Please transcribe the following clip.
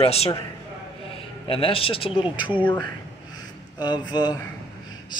Dresser. And that's just a little tour of.